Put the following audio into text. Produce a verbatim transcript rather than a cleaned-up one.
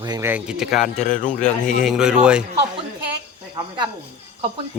แข็งแรงกิจการเจริญรุ่งเรืองเฮงๆรวย ขอบคุณเค้กกับขอบคุณ